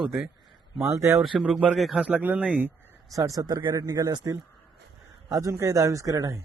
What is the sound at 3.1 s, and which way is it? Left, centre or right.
Speech, right.